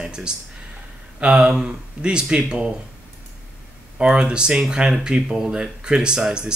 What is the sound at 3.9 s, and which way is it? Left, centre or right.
Speech, centre.